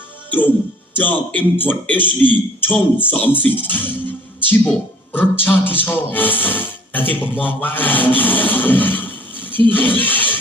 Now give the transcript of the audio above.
ตรงจาก MCOT HD ช่อง 30 ชิโบะรสชาติที่ชอบ แต่ที่ผมมองว่า ที่